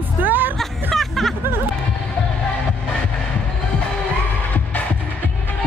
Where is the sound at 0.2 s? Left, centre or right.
Right.